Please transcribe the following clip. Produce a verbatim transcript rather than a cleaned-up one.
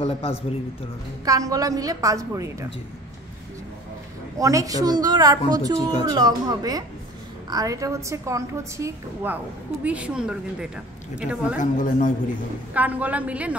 গলা পাঁচ ভরির ভিতর হবে। কানগলা মিলে পাঁচ ভরি এটা। জি। অনেক সুন্দর আর প্রচুর লং হবে। আর এটা হচ্ছে কণ্ঠছিক, ওয়াও খুবই সুন্দর কিন্তু এটা। এটা বলেন কানগলা নয় ভরি হবে। কানগলা মিলে।